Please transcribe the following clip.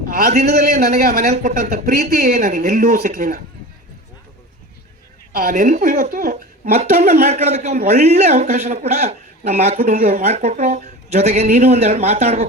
ಆ ದಿನದಲ್ಲಿ ನನಗೆ ಆ ಮನೇಲಿ ಕೊಟ್ಟಂಥ ಪ್ರೀತಿ ನನಗೆ ಎಲ್ಲೂ ಸಿಕ್ಕಲಿಲ್ಲ. ಆ ನೆನಪು ಇವತ್ತು ಮತ್ತೊಮ್ಮೆ ಮಾಡ್ಕೊಳ್ಳೋದಕ್ಕೆ ಒಂದು ಒಳ್ಳೆ ಅವಕಾಶನ ಕೂಡ ನಮ್ಮ ಕುಟುಂಬದವ್ರು ಮಾಡಿಕೊಟ್ರು. ಜೊತೆಗೆ ನೀನು ಒಂದೆರಡು ಮಾತಾಡ್ಬೇಕು.